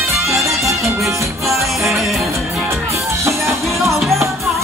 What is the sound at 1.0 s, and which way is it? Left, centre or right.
Music, right.